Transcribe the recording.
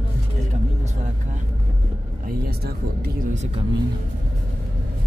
El camino es para acá. Ahí ya está jodido ese camino.